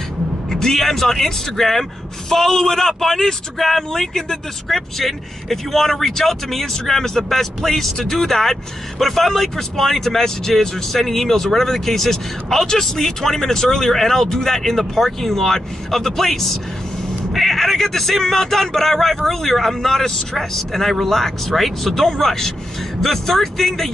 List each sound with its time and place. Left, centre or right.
0.5 s speech: centre